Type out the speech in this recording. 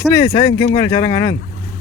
천혜의 자연경관을 자랑하는